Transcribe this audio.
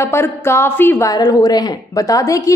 पर काफी वायरल हो रहे हैं। बता दें कि